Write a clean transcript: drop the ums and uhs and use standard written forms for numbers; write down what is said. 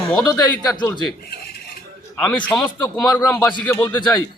মদতে এইটা চলছে। আমি সমস্ত কুমারগ্রামবাসীকে বলতে চাই,